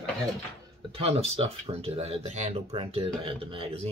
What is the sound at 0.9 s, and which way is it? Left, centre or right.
Speech, right.